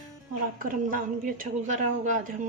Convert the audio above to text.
और आपका रमज़ान भी अच्छा गुजरा होगा। आज हम।